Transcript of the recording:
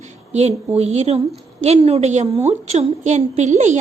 என் உயிரும் என்னுடைய மூச்சும் என் பிள்ளை.